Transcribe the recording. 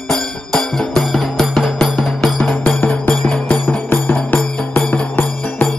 (no speech)